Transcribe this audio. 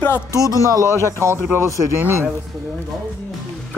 Pra tudo na loja Country pra você, Jamie. Ah, eu vou escolher um igualzinho aqui.